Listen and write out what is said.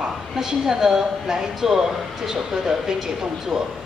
好，那现在呢，来做这首歌的分解动作。